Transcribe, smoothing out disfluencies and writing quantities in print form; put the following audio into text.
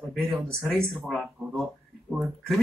ಬೇರೆ ಒಂದು ಸರೀಸೃಪಗಳಾಗ್ಬೋದು, ಕ್ರಿಮಿ.